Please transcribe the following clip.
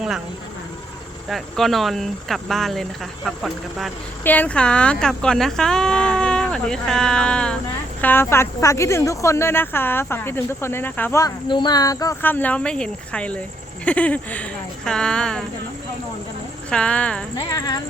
หลัง แต่ก็นอนกลับบ้านเลยนะคะ พักผ่อนกลับบ้านพี่แอนคะกลับก่อนนะคะ สวัสดีค่ะ ค่ะฝากคิดถึงทุกคนด้วยนะคะ ฝากคิดถึงทุกคนด้วยนะคะ เพราะหนูมาก็ค่ำแล้วไม่เห็นใครเลย ไม่เป็นไร ค่ะ เข้านอนกันเนอะ ค่ะ ในอาหาร